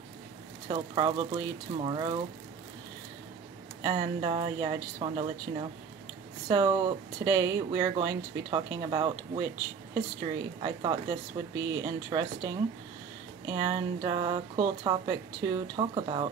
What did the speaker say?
Till probably tomorrow. And yeah, I just wanted to let you know. So today we are going to be talking about witch history. I thought this would be interesting and a cool topic to talk about.